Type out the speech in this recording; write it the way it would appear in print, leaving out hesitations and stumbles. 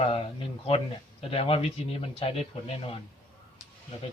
หนึ่งคนเนี่ยแสดงว่าวิธีนี้มันใช้ได้ผลแน่นอน แล้วก็